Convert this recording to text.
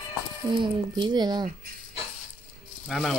Busy na. Ana.